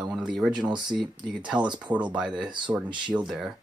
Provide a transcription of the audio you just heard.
One of the originals. See, you can tell it's Portal by the sword and shield there.